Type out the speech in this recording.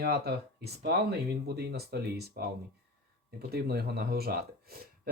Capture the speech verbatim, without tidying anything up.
Генератор ісправний, він буде і на столі ісправний. Не потрібно його нагружати.